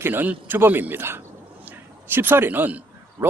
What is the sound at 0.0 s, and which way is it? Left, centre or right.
A man's voice, right.